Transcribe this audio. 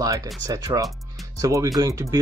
Light, etc. So what we're going to